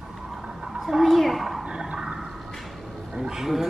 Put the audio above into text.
Come here.